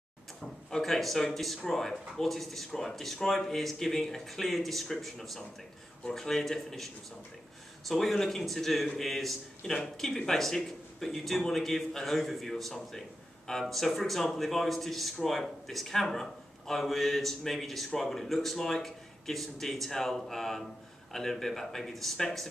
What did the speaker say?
Okay, so describe. What is describe? Describe is giving a clear description of something or a clear definition of something. So what you're looking to do is, keep it basic, but you do want to give an overview of something. So for example, if I was to describe this camera, I would maybe describe what it looks like, give some detail, a little bit about maybe the specs of